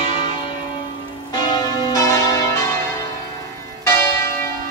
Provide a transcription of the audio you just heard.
(no speech)